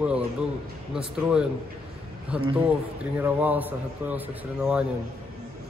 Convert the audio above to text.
Был настроен, готов, тренировался, готовился к соревнованиям.